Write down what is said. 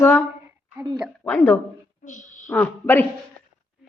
ಒಂದು. ಒಂದು. ಹಾಂ, ಬರಿ.